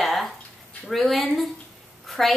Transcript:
Ruin,